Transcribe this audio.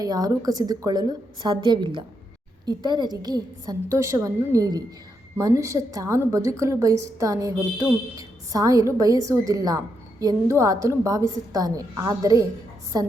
ಯಾರೂ ಕಸಿದುಕೊಳ್ಳಲು ಸಾಧ್ಯವಿಲ್ಲ. ಇತರರಿಗೆ ಸಂತೋಷವನ್ನು ನೀಡಿ. ಮನುಷ್ಯ ತಾನು ಬದುಕಲು ಬಯಸುತ್ತಾನೆಯೇ ಹೊರತು ಸಾಯಲು ಬಯಸುವುದಿಲ್ಲ ಎಂದು ಆತನು ಭಾವಿಸುತ್ತಾನೆ. ಆದರೆ.